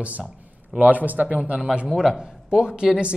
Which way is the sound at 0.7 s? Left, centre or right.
Right.